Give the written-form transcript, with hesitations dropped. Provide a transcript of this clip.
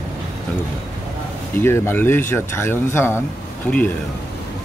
여러분, 이게 말레이시아 자연산 굴이에요.